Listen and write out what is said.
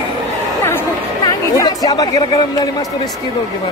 Untuk siapa kira-kira medali emas tuh Rizky tuh gimana?